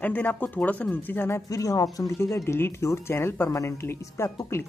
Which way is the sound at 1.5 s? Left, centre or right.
Left.